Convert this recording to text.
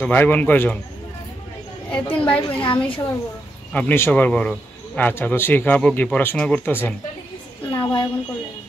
তো ভাই বোন কয়জন? তিন ভাই বোন, আমি সবার বড়। আপনি সবার বড়। আচ্ছা, তো শিখা আপু কি পড়াশোনা করতেছেন? না ভাই, এখন করি না।